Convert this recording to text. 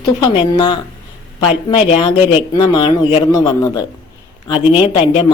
കൗസ്തുഭമെന്ന പത്മരാഗരത്നമാണ് ഉയർന്നു വന്നത്. അതിനെ തന്റെ